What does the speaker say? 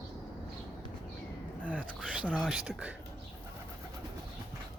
Evet, kuşları açtık.